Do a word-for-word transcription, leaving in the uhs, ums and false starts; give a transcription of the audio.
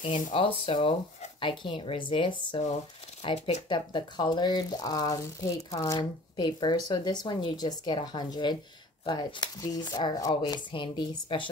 And also, I can't resist, so I picked up the colored um, Paycon paper. So this one you just get a hundred, but these are always handy, especially.